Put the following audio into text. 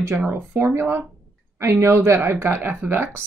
General formula. I know that I've got f of x.